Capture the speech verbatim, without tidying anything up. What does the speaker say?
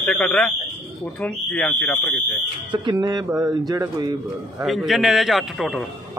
ते कटरा उत्थों G M C refer कीते। सर, किन्ने इंजर्ड है कोई? इंजर्ड ने एह्दे च अट्ठ टोटल।